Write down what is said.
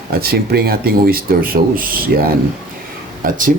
At siyempre ang ating oyster sauce. Yan. At siyempre,